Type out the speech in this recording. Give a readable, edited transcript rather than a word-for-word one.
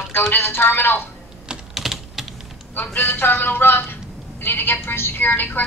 Go to the terminal. Go to the terminal, run. You need to get through security quick.